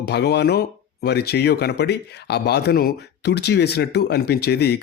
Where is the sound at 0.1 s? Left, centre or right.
Left.